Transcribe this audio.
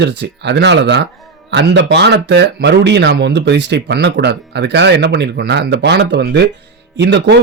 அதனால தான் அந்த பானத்தை மறுபடியும் நாம் வந்து பிரதிஷ்டை பண்ணக்கூடாது. அதுக்காக என்ன பண்ணியிருக்கோம்னா, அந்த பானத்தை வந்து இந்த.